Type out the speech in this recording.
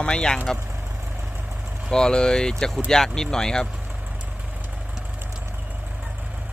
ไม้ยางครับ ก็เลยจะขุดยากนิดหน่อยครับ